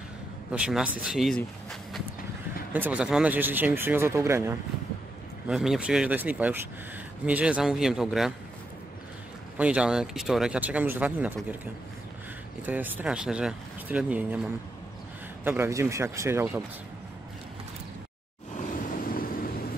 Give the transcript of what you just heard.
Do 18 to easy. No i co poza tym, mam nadzieję, że dzisiaj mi przywiozą tą grę, nie? Bo jak mi nie przywiezie, to jest lipa. Już w niedzielę zamówiłem tą grę. Poniedziałek i wtorek. Ja czekam już 2 dni na tą gierkę. I to jest straszne, że już tyle dni jej nie mam. Dobra, widzimy się, jak przyjedzie autobus.